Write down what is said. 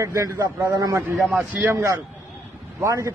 ప్రధానమంత్రిగా మా సీఎం గారు వానికి.